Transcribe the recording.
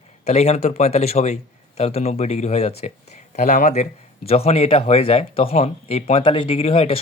তাহলে এখানে তোর 45 হবেই, তাহলে তো 90 ডিগ্রি হয়ে যাচ্ছে। তাহলে আমাদের যখন এটা হয়ে যায় তখন এই 45 ডিগ্রি হয়, এটা।